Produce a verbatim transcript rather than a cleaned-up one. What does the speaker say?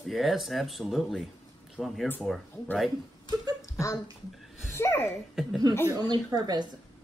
Yes, absolutely. That's what I'm here for, right? Um, sure. Your only purpose.